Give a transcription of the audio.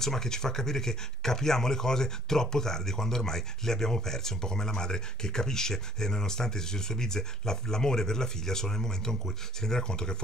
Insomma, che ci fa capire che capiamo le cose troppo tardi, quando ormai le abbiamo perse, un po' come la madre che capisce, nonostante si sue bizze, l'amore per la figlia solo nel momento in cui si renderà conto che